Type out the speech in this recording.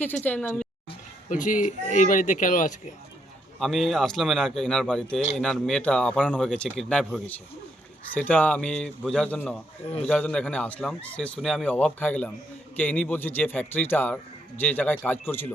কিছু চাই না আমি। বলছি, এই বাড়িতে কেন আজকে? আমি আসলাম এনার বাড়িতে, এনার মেয়েটা অপহরণ হয়ে গেছে, কিডন্যাপ হয়ে গেছে, সেটা আমি বোঝার জন্য এখানে আসলাম। সে শুনে আমি অবাক খাই গেলাম যে ইনি বলছে যে ফ্যাক্টরিটার যে জায়গায় কাজ করছিল।